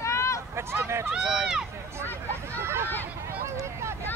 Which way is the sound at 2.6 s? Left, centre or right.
Right.